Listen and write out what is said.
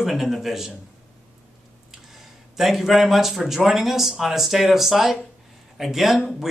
In the vision. Thank you very much for joining us on A State of Sight. Again, we